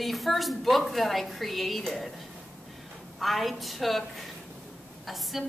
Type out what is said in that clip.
The first book that I created, I took a simple